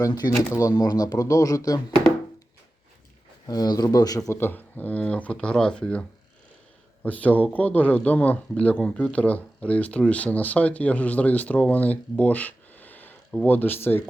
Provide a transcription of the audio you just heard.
Гарантійний талон можна продовжити, зробивши фотографію ось цього коду, вже вдома біля комп'ютера реєструєшся на сайті, я вже зареєстрований Bosch, вводиш цей.